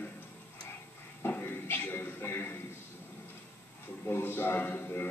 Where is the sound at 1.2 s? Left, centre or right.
Left.